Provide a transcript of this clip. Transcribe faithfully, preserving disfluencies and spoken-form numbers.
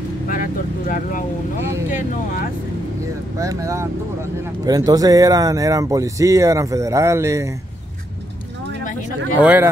Para torturarlo a uno, que no hacen. Y después me daban duro así en la Pero entonces eran, eran policías, eran federales. No, me imagino que o eran.